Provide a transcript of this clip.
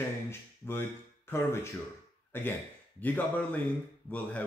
Change with curvature. Again, Giga Berlin will have